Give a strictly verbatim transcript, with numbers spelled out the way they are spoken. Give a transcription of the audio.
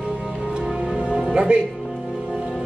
Rabi!